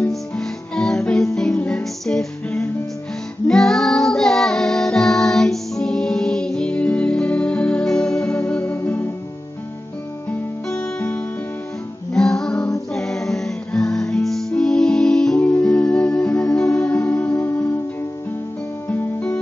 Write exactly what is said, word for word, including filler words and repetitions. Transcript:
Everything looks different now that I see you. Now that I see you.